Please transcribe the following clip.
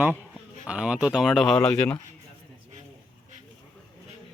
আর আমার তো তেমন একটা ভালো লাগছে না।